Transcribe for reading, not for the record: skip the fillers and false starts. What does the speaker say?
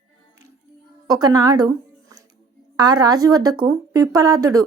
ఒకనాడు ఆ రాజు వద్దకు పిప్పలాదుడు.